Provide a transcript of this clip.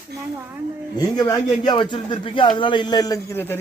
நீங்க வாங்கி எங்கேயா வச்சிருந்திருப்பீங்க, அதனால இல்ல இல்லைங்கிறது.